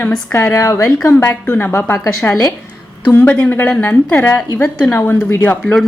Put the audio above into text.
ನಮಸ್ಕಾರ, welcome back to Nabha Pakashale. ತುಂಬ ದಿನಗಳ ನಂತರ ಇವತ್ತು ನಾವೊಂದು ವಿಡಿಯೋ ಅಪ್ಲೋಡ್.